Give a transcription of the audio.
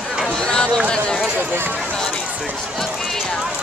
Problem that they're. Yeah.